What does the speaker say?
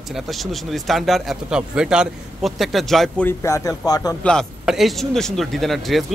এত সুন্দর সুন্দর স্ট্যান্ডার্ড, এতটা বেটার, প্রত্যেকটা জয়পুরি প্যাটেল কটন প্লাস। আর এই সুন্দর সুন্দর ডিজাইনার ড্রেসগুলো।